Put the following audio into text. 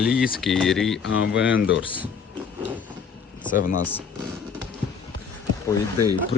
Англійський рій Aventador. Це в нас, по ідеї,